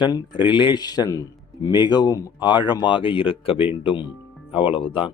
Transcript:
Relation மிகவும் ஆழமாக இருக்க வேண்டும். அவ்வளவுதான்.